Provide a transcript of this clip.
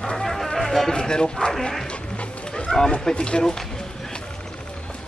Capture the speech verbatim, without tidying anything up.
Ya, peticero. Vamos, peticero.